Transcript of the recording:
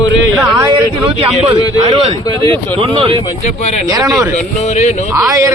1150, 60, 90, 200, 1000.